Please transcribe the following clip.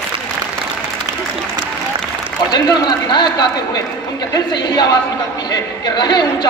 और जनगण मन अधिनायक गाते हुए उनके दिल से यही आवाज निकलती है कि रहे ऊंचा।